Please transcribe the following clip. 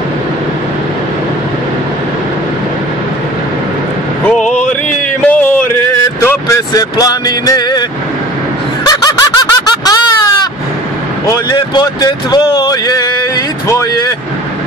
Gori more, tope se planine. O ljepote tvoje i tvoje.